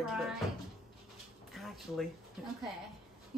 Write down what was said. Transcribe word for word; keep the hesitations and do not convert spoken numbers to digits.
Right. Actually. Okay.